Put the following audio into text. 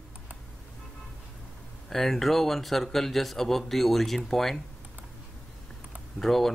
And draw one circle just above the origin point. Draw one